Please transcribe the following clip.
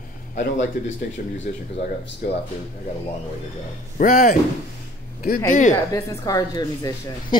I don't like the distinction musician because I got a long way to go. Right. Good deal. Hey, you got business cards, you're a musician.